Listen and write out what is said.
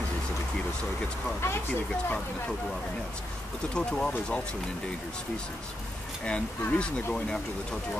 Of vaquita, so it gets caught, the vaquita gets caught in the totoaba nets. But the totoaba is also an endangered species. And the reason they're going after the totoaba